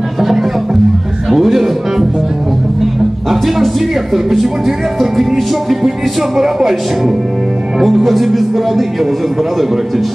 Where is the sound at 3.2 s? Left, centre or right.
Centre.